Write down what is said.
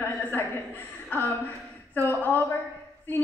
In a second. So all of our senior